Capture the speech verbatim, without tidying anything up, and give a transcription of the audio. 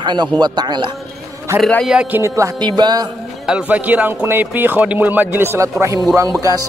Subhanahu wa ta'ala. Hari raya kini telah tiba. Al-Fakir Angkunaipi Khadimul Majlis Silaturahim Gurang Bekasi.